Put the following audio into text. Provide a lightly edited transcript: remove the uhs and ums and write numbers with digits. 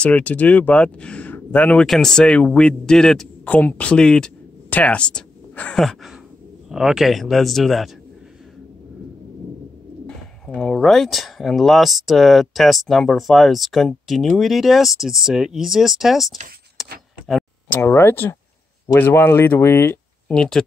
To do, but then we can say we did it complete test. Okay, let's do that. All right, and last test number 5 is continuity test. It's the easiest test. And all right, with one lead we need to